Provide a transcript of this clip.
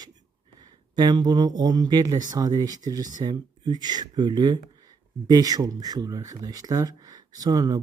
Ben bunu 11 ile sadeleştirirsem 3 bölü 5 olmuş olur arkadaşlar. Sonra